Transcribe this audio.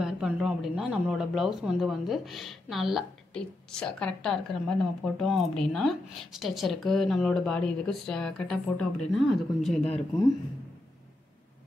வேர் பண்ணுறோம் அப்படின்னா நம்மளோட ப்ளவுஸ் வந்து நல்லா டிச்சாக கரெக்டாக இருக்கிற மாதிரி நம்ம போட்டோம் அப்படின்னா ஸ்ட்ரெச்சருக்கு நம்மளோட பாடி இதுக்கு கரெக்டாக போட்டோம் அப்படின்னா அது கொஞ்சம் இதாக இருக்கும்.